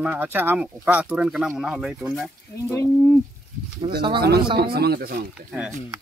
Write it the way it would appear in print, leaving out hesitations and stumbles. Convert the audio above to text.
ᱟᱪᱪᱷᱟ, ᱟᱢ ᱚᱠᱟ ᱟᱛᱳ ᱨᱮᱱ ᱠᱟᱱᱟᱢ, ᱚᱱᱟ ᱦᱚᱸ ᱞᱟᱹᱭ ᱛᱟᱵᱚᱱ ᱢᱮ᱾ ᱤᱧ ᱫᱚᱧ ᱥᱟᱢᱟᱝ ᱛᱮ, ᱥᱟᱢᱟᱝ ᱛᱮ᱾ ᱦᱮᱸ᱾